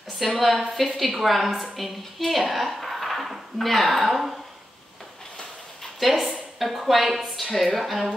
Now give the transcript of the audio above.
A similar 50 grams in here. Now, this equates to, and I